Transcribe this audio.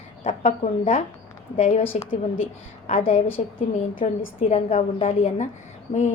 తప్పకుండా దైవశక్తి ఉంది. ఆ దైవశక్తి మీ ఇంట్లో స్థిరంగా ఉండాలి అన్న మీ.